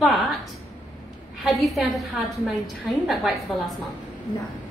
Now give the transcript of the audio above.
But have you found it hard to maintain that weight for the last month? No.